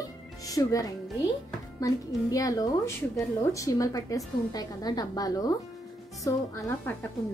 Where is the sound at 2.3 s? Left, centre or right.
Centre.